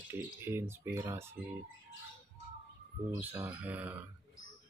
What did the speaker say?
Inspirasi usaha.